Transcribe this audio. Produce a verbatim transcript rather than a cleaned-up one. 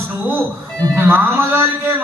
విష్ణువు మామగారికే.